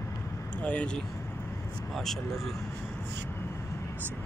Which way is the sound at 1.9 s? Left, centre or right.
Centre.